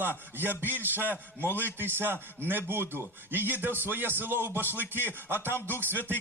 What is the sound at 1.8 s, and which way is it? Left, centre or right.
Speech, right.